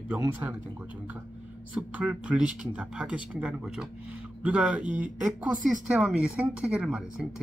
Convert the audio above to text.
명사형이 된 거죠. 그러니까 숲을 분리시킨다, 파괴시킨다는 거죠. 우리가 이 ecosystem 하면 이게 생태계를 말해요. 생태계.